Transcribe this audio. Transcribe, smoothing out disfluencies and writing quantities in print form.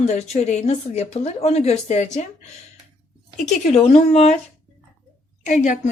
Çöreği nasıl yapılır onu göstereceğim. 2 kilo unum var. El yakma.